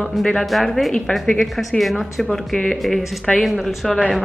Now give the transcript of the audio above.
De la tarde y parece que es casi de noche porque se está yendo el sol además.